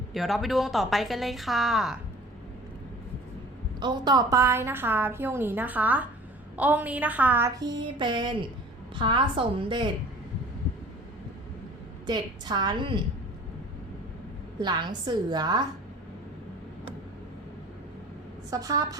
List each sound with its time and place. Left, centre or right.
0.1 s a woman's voice: centre
3.8 s a woman's voice: centre
12.0 s a woman's voice: centre
14.6 s a woman's voice: centre
18.5 s a woman's voice: centre